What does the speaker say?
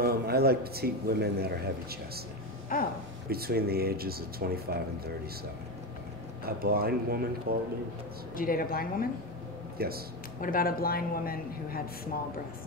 I like petite women that are heavy-chested. Oh. Between the ages of 25 and 37. A blind woman called me. Did you date a blind woman? Yes. What about a blind woman who had small breasts?